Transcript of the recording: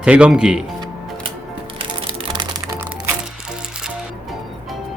대검귀.